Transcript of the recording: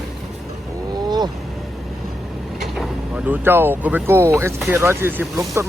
โอ้ มาดูเจ้าโกเบโก้ SK 140ล้มต้น